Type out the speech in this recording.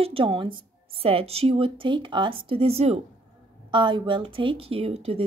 Jones said she would take us to the zoo. I will take you to the